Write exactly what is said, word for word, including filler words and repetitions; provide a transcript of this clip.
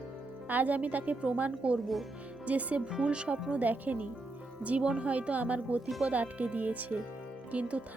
আজ আমি তাকে প্রমাণ করব যে সে ভুল স্বপ্ন দেখেনি। জীবন হয়তো আমার গতিপথ আটকে দিয়েছে, কিন্তু।